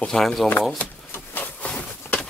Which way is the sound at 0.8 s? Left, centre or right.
Left.